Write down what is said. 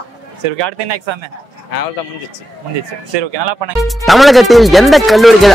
சரி, ஓகே. அடுத்து என்ன எக்ஸாம்? அவ்வளோதான், முடிஞ்சிச்சு. முடிஞ்சிச்சு. சரி, ஓகே, நல்லா பண்ணாங்க. தமிழகத்தில் எந்த கல்லூரிகள்?